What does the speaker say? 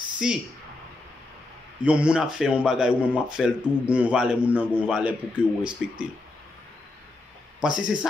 Si yon moun ap fè yon bagay ou menm w ap fè l tou, gon valè moun nan gon valè pou ke ou respekte l. Paske se sa.